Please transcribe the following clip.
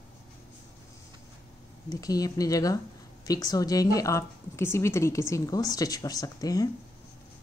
देखिए ये अपनी जगह फिक्स हो जाएंगे। आप किसी भी तरीके से इनको स्टिच कर सकते हैं।